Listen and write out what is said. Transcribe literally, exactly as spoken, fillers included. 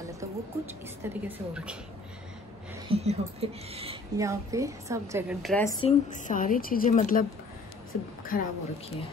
तो वो कुछ इस तरीके से हो रखी है। यहाँ पे यहाँ पे सब जगह ड्रेसिंग सारी चीज़ें मतलब सब ख़राब हो रखी है।